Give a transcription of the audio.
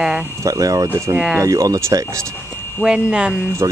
In fact, they are a different. Yeah. You on the text. When